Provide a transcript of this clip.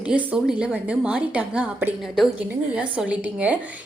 சூழ்நிலை வந்து மாறிட்டாங்க அப்படின்னதோ, என்னங்கய்யா சொல்லிட்டீங்க?